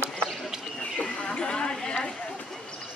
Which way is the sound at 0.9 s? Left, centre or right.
Left.